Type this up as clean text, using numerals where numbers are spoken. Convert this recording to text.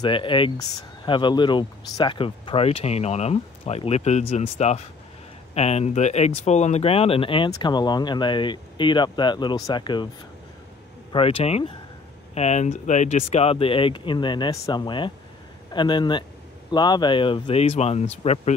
Their eggs have a little sac of protein on them, like lipids and stuff, and the eggs fall on the ground and ants come along and they eat up that little sac of protein and they discard the egg in their nest somewhere. And then the larvae of these ones